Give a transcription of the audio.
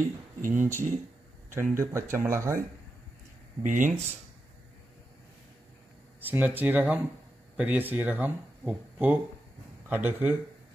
இஞ்சி, 2 பச்சை மிளகாய், பீன்ஸ், சின்ன சீரகம், பெரிய சீரகம், உப்பு, கடுகு.